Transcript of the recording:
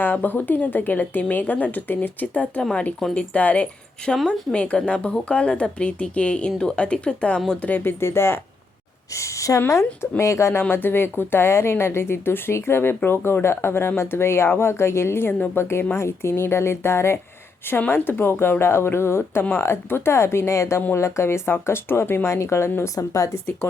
ಬಹುದಿನದ ಗೆಳತಿ ಮೇಘನಾ ಜೊತೆ ನಿಶ್ಚಿತಾರ್ಥ ಮಾಡಿಕೊಂಡಿದ್ದಾರೆ. ಶಮಂತ್ ಮೇಘನಾ ಬಹುಕಾಲದ ಪ್ರೀತಿಗೆ ಇಂದು ಅಧಿಕೃತ ಮುದ್ರೆ ಬಿದ್ದಿದೆ. ಶಮಂತ್ ಮೇಘನಾ ಮದುವೆಗೂ ತಯಾರಿ ನಡೆದಿದ್ದು, ಶೀಘ್ರವೇ ಬ್ರೋಗೌಡ ಅವರ ಮದುವೆ ಯಾವಾಗ, ಎಲ್ಲಿ ಅನ್ನೋ ಬಗ್ಗೆ ಮಾಹಿತಿ ನೀಡಲಿದ್ದಾರೆ. ಶಮಂತ್ ಬ್ರೋಗೌಡ ಅವರು ತಮ್ಮ ಅದ್ಭುತ ಅಭಿನಯದ ಮೂಲಕವೇ ಸಾಕಷ್ಟು ಅಭಿಮಾನಿಗಳನ್ನು ಸಂಪಾದಿಸಿಕೊಂಡಿದ್ದಾರೆ.